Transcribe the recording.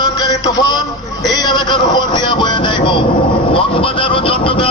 তুফান এই এলাকার উপর দিয়া বয়ে যাইব। কক্সবাজার ও চট্টগ্রাম।